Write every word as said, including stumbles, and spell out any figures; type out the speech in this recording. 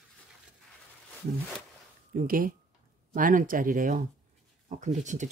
음, 요게 만 원짜리래요. 어, 근데 진짜.